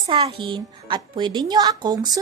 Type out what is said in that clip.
Basahin at pwede nyo akong